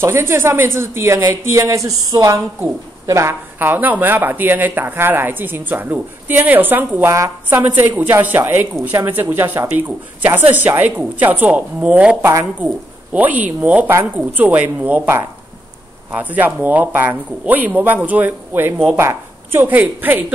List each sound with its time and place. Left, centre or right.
0.0 s speech: right
3.5 s speech: right
16.1 s speech: right